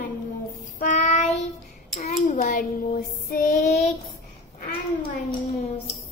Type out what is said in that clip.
One more 5 and one more 6 and one more.